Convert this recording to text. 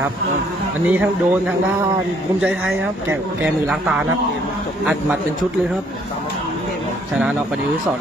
ครับ อันนี้ทั้งโดนทางด้านภูมิใจไทยครับแก้มือล้างตานะครับ อัดหมัดเป็นชุดเลยครับ ชนะน็อกไปในยกที่สอง